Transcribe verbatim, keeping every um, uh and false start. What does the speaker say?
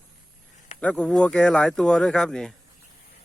แล้วก็วัวแกหลายตัวด้วยครับนี่